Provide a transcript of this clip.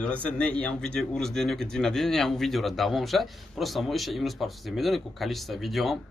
Не, и ҳам видеои урӯз дидем ё ки дина дидем, ҳам видеоро давом шад. Просто мо иша имрӯз партофтем. Медонед, ку количество видеоам.